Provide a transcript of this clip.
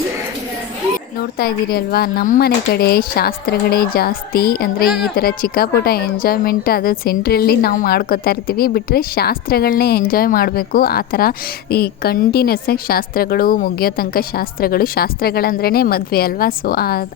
ನೋಡ್ತಾ ಇದ್ದೀರಿ ಅಲ್ವಾ, ನಮ್ಮ ಮನೆ ಕಡೆ ಶಾಸ್ತ್ರಗಳೇ ಜಾಸ್ತಿ. ಅಂದರೆ ಈ ಥರ ಚಿಕ್ಕ ಪುಟ್ಟ ಎಂಜಾಯ್ಮೆಂಟ್ ಅದು ಸೆಂಟ್ರಲ್ಲಿ ನಾವು ಮಾಡ್ಕೋತಾ ಇರ್ತೀವಿ. ಬಿಟ್ಟರೆ ಶಾಸ್ತ್ರಗಳನ್ನೇ ಎಂಜಾಯ್ ಮಾಡಬೇಕು. ಆ ಥರ ಈ ಕಂಟಿನ್ಯೂಸ್ ಆಗಿ ಶಾಸ್ತ್ರಗಳು ಮುಗಿಯೋ ತನಕ ಶಾಸ್ತ್ರಗಳಂದ್ರೇ ಮದುವೆ ಅಲ್ವಾ. ಸೊ.